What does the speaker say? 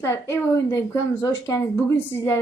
Ev Oyundayım kanalımıza hoş geldiniz. Bugün sizlerle